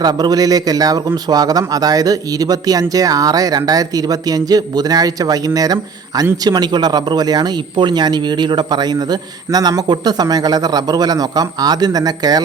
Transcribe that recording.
Rubber വിലയിലേക്ക് എല്ലാവർക്കും സ്വാഗതം. അതായത് 25/6/2025 ബുധനാഴ്ച വൈകുന്നേരം 5 മണിക്കുള്ള റബ്ബർ വിലയാണ് ഇപ്പോൾ ഞാൻ ഈ വീഡിയോയിലൂടെ പറയുന്നത്. എന്നാൽ നമുക്ക് ഒട്ടും സമയം കളയാതെ റബ്ബർ വില നോക്കാം. ആദ്യം തന്നെ കേരള